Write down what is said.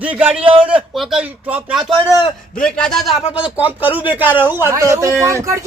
ગાડીઓ ને કોઈ કઈ સ્ટોપ ના થાય ને, બ્રેક ના થાય તો આપણે બધું કોમ કરવું બેકાર. હું વાત કરો તે. એવું કામ કરજો.